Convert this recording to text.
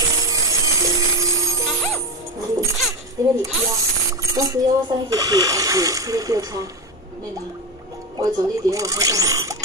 你欲离开啊？讲需要我送你入去，还是你欲叫车？免啊，我的助理伫咧楼跤等。